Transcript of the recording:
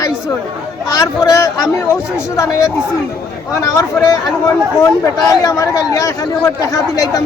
আইসো। তারপরে আমি ঔষধ আনাইয়া দিছি। আওয়ার পরে আমি কোন বেটা আলি আমার গালিয়া খালি ওর টাকা দিলাইতাম।